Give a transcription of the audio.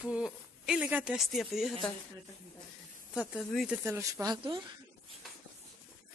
Που είναι κάτι αστεία, παιδιά, θα τα δείτε τέλος πάντων.